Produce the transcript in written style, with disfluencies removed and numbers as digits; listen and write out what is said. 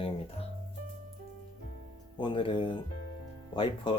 입니다. 오늘은 와이퍼.